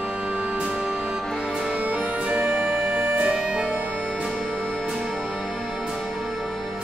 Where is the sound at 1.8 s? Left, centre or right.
Right.